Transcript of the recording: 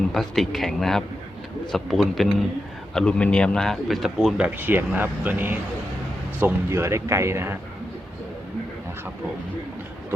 พลาสติกแข็งนะครับ spool เป็นอลูมิเนียมนะฮะเป็น spool แบบเฉียงนะครับ ตัวนี้ ส่งเหยื่อได้ไกลนะฮะ นะครับผม